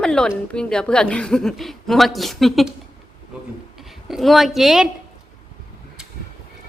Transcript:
มันหล่น เพียงเหลือเผือก งัวกิน งัวกิน งัวกิน.